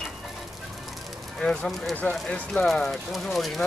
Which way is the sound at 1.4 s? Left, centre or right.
Centre.